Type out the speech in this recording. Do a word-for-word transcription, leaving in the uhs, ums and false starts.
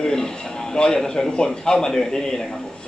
ขึ้น ก็อยากจะเชิญทุกคนเข้ามาเดินที่นี่นะครับผม